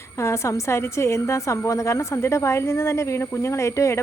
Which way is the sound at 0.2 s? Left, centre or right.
Left.